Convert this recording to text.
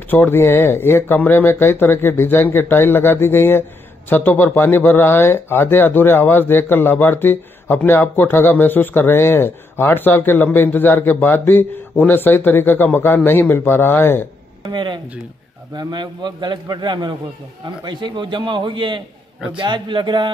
छोड़ दिए हैं। एक कमरे में कई तरह के डिजाइन के टाइल लगा दी गई हैं। छतों पर पानी भर रहा है। आधे अधूरे आवास देखकर लाभार्थी अपने आप को ठगा महसूस कर रहे हैं। 8 साल के लंबे इंतजार के बाद भी उन्हें सही तरीके का मकान नहीं मिल पा रहा है। मेरे जी अब मैं बहुत गलत पड़ रहा है मेरे को, तो हम पैसे बहुत जमा हो गए और ब्याज भी लग रहा।